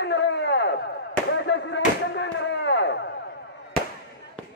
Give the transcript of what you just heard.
Jai Jai Shri Ramchandra.